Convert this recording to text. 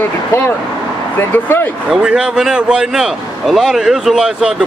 Depart from the faith. And we having that right now. A lot of Israelites are